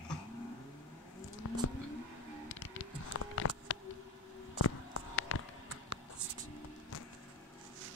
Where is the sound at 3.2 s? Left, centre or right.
Left.